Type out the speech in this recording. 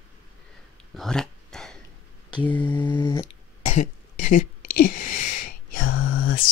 ほら、ぎゅー。よーし。